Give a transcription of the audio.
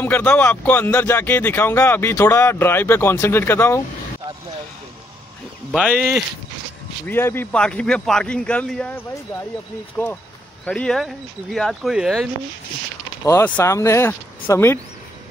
करता हूँ, आपको अंदर जाके दिखाऊंगा। अभी थोड़ा ड्राइव पे कॉन्सेंट्रेट करता हूँ। भाई वीआईपी पार्किंग में पार्किंग कर लिया है भाई, गाड़ी अपनी को खड़ी है क्योंकि आज कोई है ही नहीं। और सामने है समिट।